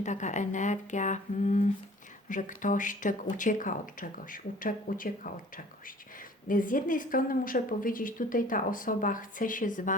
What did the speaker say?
Taka energia, że ktoś ucieka od czegoś, ucieka od czegoś. Z jednej strony muszę powiedzieć, tutaj ta osoba chce się z